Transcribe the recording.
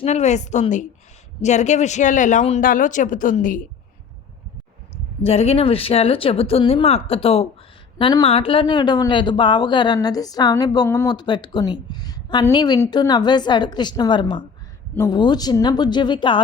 వేస్తుంది. జరిగే విషయాలు ఎలా ఉండాలో చెబుతుంది. జరిగిన విషయాలు చెబుతుంది మా అక్కతో. నన్ను మాట్లాడనివ్వడం లేదు బావగారు అన్నది శ్రావణి బొంగమూత పెట్టుకుని. అన్నీ వింటూ నవ్వేశాడు కృష్ణవర్మ. నువ్వు చిన్న బుజ్జివి కాదు.